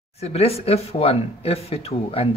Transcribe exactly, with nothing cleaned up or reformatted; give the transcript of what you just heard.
Express F one, F two and.